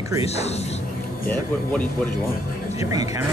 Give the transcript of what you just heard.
Chris. Yeah, what did you want? Did you bring a camera?